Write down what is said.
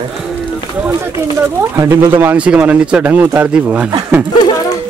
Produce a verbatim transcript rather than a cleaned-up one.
कौन सा तीन बाबू? हाँ डिम्पल तो मांगसी का माना नीचे ढंग उतार दी भगवान।